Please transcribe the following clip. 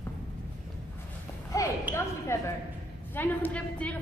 Hey, dansliefhebber. We zijn nog aan het repeteren.